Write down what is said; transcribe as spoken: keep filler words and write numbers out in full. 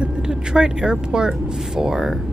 At the Detroit airport for